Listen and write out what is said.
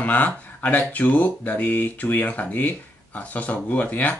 Ada cu dari cui yang tadi, sosogu artinya.